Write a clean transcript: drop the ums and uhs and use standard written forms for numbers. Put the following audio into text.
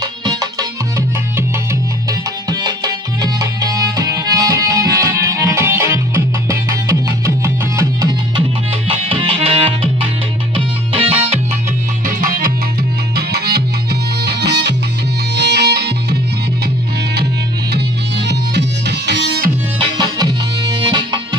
(no speech)